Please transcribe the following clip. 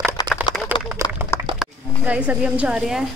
Guys अभी हम जा रहे हैं।